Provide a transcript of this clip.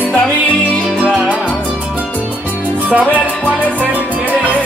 Esta vida, saber cuál es el querer.